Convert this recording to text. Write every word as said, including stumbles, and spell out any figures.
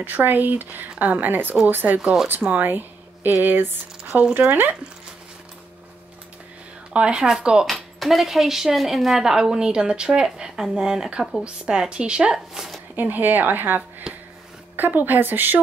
Trade, um, and it's also got my ears holder in it. I have got medication in there that I will need on the trip, and then a couple spare t-shirts. In here I have a couple pairs of shorts.